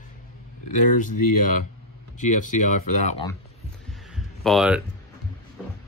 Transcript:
There's the GFCI for that one. But